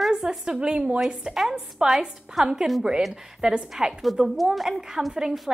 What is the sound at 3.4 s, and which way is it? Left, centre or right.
Speech, centre.